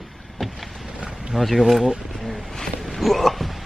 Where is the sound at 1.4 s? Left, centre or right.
Centre.